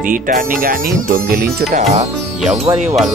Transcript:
కిరీటాన్ని గాని దొంగిలించుట ఎవ్వరి వల్ల.